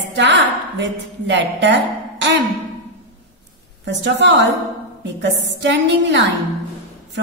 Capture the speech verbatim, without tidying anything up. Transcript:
Start with letter M. First of all, make a standing line.